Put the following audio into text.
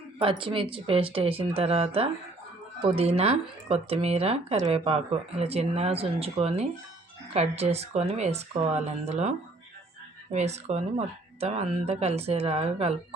పచ్చిమిర్చి పేస్ట్ వేసిన తర్వాత పుదీనా, కొత్తిమీర, కరివేపాకు ఇలా చిన్నగా చుంచుకొని కట్ చేసుకొని వేసుకోవాలి. అందులో వేసుకొని మొత్తం అంతా కలిసేలాగా కలుపుకోవాలి.